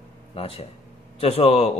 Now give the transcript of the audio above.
拉起来。这时候。